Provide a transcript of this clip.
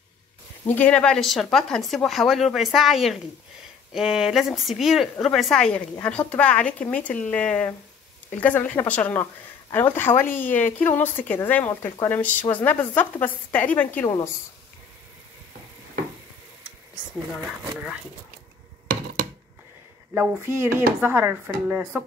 نيجي هنا بقى للشربات، هنسيبه حوالي ربع ساعة يغلي. لازم تسيبيه ربع ساعة يغلي. هنحط بقى عليه كمية الجزر اللي إحنا بشرناه. أنا قلت حوالي كيلو ونص كده، زي ما قلت لكم أنا مش وزناه بالظبط، بس تقريبا كيلو ونص. بسم الله الرحمن الرحيم. لو في ريم ظهر في السكر.